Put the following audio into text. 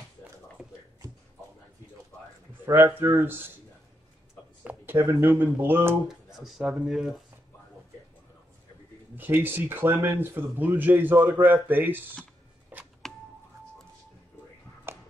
Refractors. Kevin Newman blue. It's the 70th. Casey Clemens for the Blue Jays autograph base.